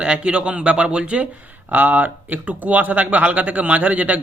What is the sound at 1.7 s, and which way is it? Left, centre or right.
A man's voice, right.